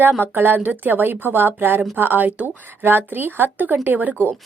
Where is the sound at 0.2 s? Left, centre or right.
Right.